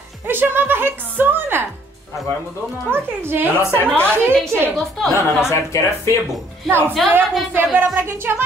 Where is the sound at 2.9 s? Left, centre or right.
Right.